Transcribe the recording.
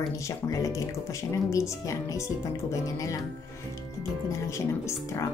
Siya kung lalagyan ko pa siya ng beads, kaya ang naisipan ko ganyan na lang. Lagyan ko na lang siya ng strap.